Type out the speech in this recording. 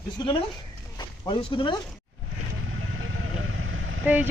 Biscuit নেবে না? Biscuit নেবে না? তো এই।